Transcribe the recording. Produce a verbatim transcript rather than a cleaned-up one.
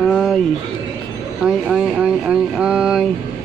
Ay. Ay, ay, ay, ay, ay.